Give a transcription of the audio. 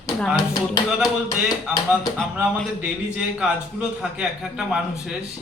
আর সত্যি কথা বলতে আমরা আমরা আমাদের ডেইলি যে কাজগুলো থাকে এক একটা মানুষের।